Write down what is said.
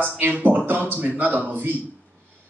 Importante maintenant dans nos vies.